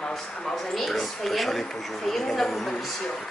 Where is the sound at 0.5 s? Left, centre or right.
Centre.